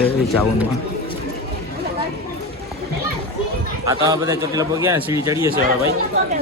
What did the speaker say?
જાઉનમાં. આ તો બધા ચોટીલા પહોંચ્યા ને, સીડી ચડીએ છીએ હવે ભાઈ.